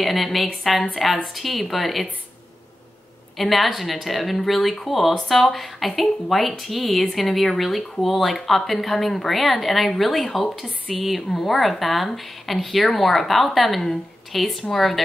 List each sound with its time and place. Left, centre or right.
0.0 s a woman's voice: centre
3.3 s a woman's voice: centre